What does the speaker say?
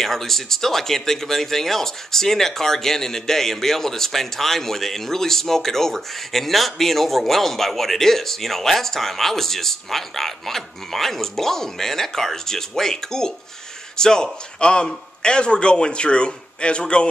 Hardly sit still. I can't think of anything else. Seeing that car again in a day and be able to spend time with it and really smoke it over and not being overwhelmed by what it is. You know, last time I was just, my mind was blown, man. That car is just way cool. So, as we're going through,